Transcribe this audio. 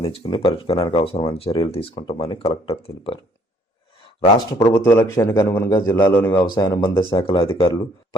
అందించుకుని పరిష్కారానికి అవసరమైన చర్యలు తీసుకుంటామని కలెక్టర్ తెలిపారు. రాష్ట్ర ప్రభుత్వ లక్ష్యానికి అనుగుణంగా జిల్లాలోని వ్యవసాయ అనుబంధ శాఖల అధికారులు.